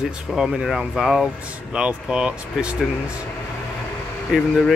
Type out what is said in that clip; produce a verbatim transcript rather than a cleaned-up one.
It's forming around valves, valve ports, pistons, even the